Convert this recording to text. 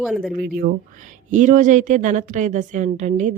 Another video. ఈరోజైతే ధనత్రయోదశి అంటండి.